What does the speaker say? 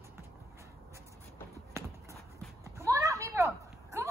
Come on at me, bro. Come